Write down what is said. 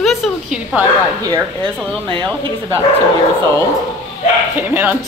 This little cutie pie right here is a little male. He's about 2 years old. Came in on